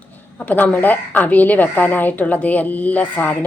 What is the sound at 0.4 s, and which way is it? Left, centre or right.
A woman's voice, left.